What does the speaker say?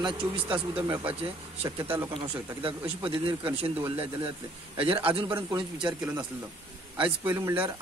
24 तास उदक मेळपाचे शक्यता लोकांक आसूं शकता, कित्याक अशे पद्दतीन कनेक्शन दवरलें जाल्यार जातलें. हेजेर अजून पर्यंत कोणीच विचार केलो नासलो. आयज पयलीं म्हणल्यार.